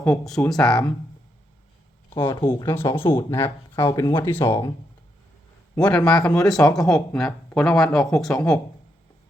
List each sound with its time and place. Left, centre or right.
0.0 s speech: centre
2.1 s speech: centre
5.7 s speech: centre